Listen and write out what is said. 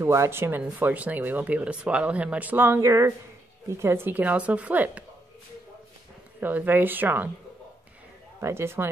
To watch him, and unfortunately we won't be able to swaddle him much longer because he can also flip. So it's very strong. But I just want